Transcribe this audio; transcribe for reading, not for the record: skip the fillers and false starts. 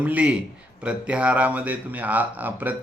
जमली, प्रत्याहारामध्ये तुम्ही.